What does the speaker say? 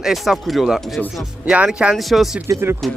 Esnaf kurye olarak mı çalışıyorsun? Yani kendi şahıs şirketini kurdun.